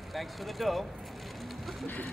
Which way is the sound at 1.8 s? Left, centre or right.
Left.